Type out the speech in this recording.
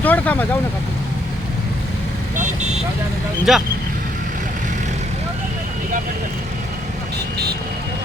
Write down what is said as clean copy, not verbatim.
थोडं थांबा, जाऊ नका. जा.